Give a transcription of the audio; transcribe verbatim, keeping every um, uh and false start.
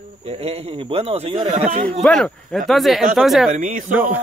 Eh, eh, bueno, señores, así un Bueno, entonces, entonces, permiso. No.